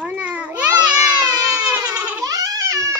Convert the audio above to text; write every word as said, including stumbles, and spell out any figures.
Na. Yeah!